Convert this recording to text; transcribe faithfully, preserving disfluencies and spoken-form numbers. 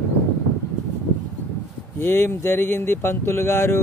ఏం జరిగింది పంతులు గారు?